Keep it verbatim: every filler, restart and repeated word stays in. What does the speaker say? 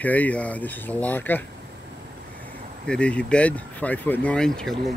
Okay, uh, this is a locker. It is your bed, five foot nine. It's got a little